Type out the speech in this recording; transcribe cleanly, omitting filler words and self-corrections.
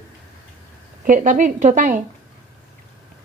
Oke, tapi do tangi.